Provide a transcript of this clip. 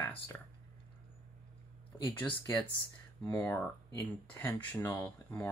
Faster. It just gets more intentional, more.